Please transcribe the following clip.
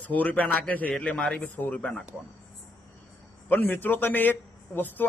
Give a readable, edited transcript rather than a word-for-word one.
100 રૂપિયા નાખે છે એટલે મારે બી 100 રૂપિયા નાખવાના. પણ મિત્રો, તમે એક વસ્તુ.